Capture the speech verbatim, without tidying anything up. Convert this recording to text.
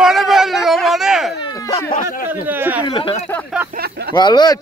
Yomoni bo'ldi, yomoni. Vallahi.